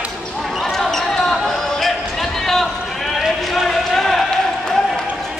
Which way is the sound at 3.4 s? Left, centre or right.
Centre.